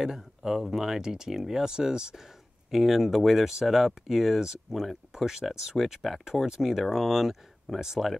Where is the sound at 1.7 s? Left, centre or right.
Centre.